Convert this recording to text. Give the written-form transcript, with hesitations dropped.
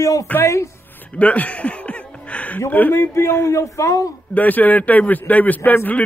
On face? You want me to be on your phone? They said that they respectfully.